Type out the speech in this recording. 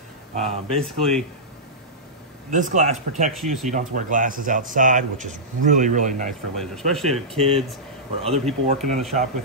Basically, this glass protects you so you don't have to wear glasses outside, which is really, really nice for laser, especially if you have kids or other people working in the shop with.